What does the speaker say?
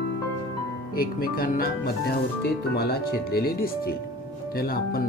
एकमेकांना मध्यावरती तुम्हाला छेदलेले दिसतील. त्याला आपण.